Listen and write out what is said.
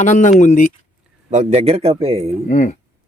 ఆనందంగా ఉంది. దగ్గర కాపే.